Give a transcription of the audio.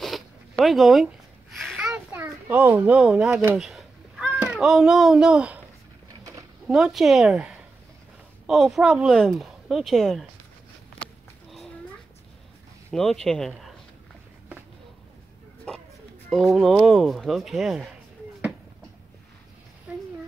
Where are you going? Oh no, not those. Oh no, no. No chair. Oh, problem. No chair. No chair. Oh no, no chair.